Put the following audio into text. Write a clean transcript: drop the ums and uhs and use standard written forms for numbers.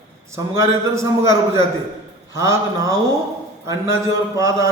ಸಮಗಾರ ಇದ್ದರೆ ಸಮಗಾರ ಉಪಜಾತಿ. ಹಾಗೆ ನಾವು ಅಣ್ಣಾಜಿಯವರ ಪಾದ.